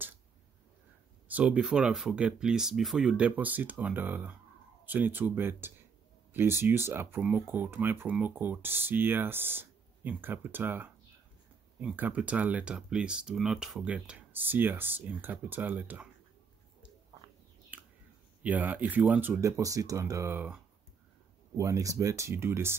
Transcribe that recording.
So before I forget, please, before you deposit on the 22bet, please use a promo code, my promo code CS in capital letter. Please do not forget CS in capital letter. Yeah, if you want to deposit on the 1xBet, you do the